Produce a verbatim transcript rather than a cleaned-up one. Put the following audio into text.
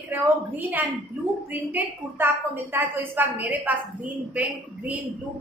रहे हो green and blue printed kurta आपको मिलता है। तो इस बार मेरे पास green, pink, green, blue.